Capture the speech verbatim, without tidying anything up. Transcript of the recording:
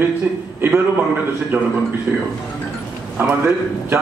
হয়েছে, এবারও বাংলাদেশের জনগণ বিজয়ী হবে। আমাদের।